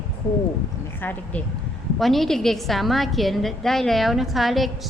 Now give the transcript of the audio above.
คู่เห็นไหมคะเด็กๆ วันนี้เด็กๆสามารถเขียนได้แล้วนะคะเลข